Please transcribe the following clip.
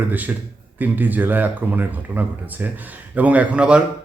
দেশের তিনটি জেলায় আক্রমণের ঘটনা ঘটেছে এবং এখন আবার